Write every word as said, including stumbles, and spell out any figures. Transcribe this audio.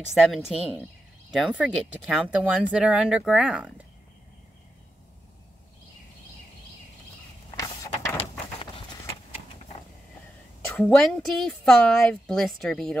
seventeen. Don't forget to count the ones that are underground. twenty-five blister beetles.